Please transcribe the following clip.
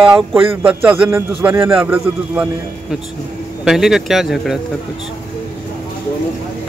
कोई बच्चा से नहीं दुश्मनी है, नहीं हमरे से दुश्मनी है। अच्छा, पहले का क्या झगड़ा था कुछ?